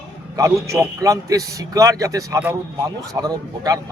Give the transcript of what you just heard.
কারু চক্রান্তের শিকার যাতে সাধারণ মানুষ, সাধারণ ভোটার না।